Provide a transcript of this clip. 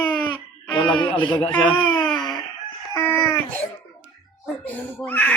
Kaya lagi aligaga siya.